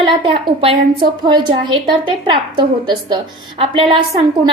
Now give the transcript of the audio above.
त्या उपायांचं फळ जे आहे तर ते प्राप्त होत असतं. आपल्याला सांगून.